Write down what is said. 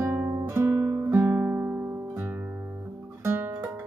(no speech)